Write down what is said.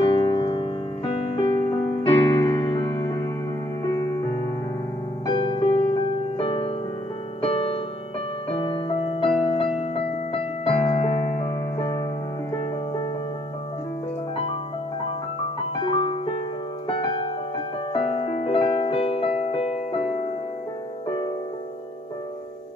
(no speech)